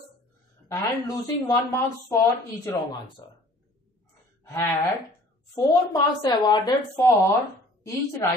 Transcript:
and losing 1 marks for each wrong answer. Had 4 marks awarded for each right.